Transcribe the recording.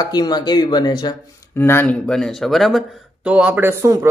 બાકીમાં કેવી બને છે? નાની બને છે, બરાબર? તો આપણે શું